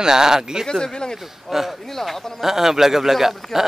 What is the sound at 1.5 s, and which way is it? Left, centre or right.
Speech, centre.